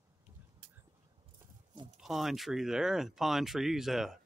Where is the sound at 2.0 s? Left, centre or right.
Centre.